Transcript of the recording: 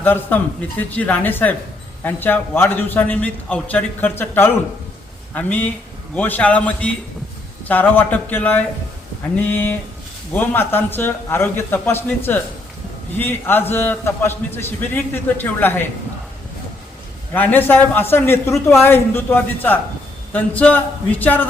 आधारस्तंभ नितेशजी राणेसाहेब यांच्या वाढदिवसानिमित्त औपचारिक खर्च टाळून आम्ही गोशाळामध्ये चारा वाटप केला आहे आणि गोमातांचं आरोग्य तपासणीचं ही आज तपासणीचं शिबिरही तिथं ठेवलं आहे. राणेसाहेब असं नेतृत्व आहे हिंदुत्ववादीचा, त्यांचं विचार.